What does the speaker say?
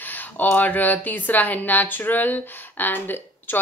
और तीसरा है नेचुरल एंड।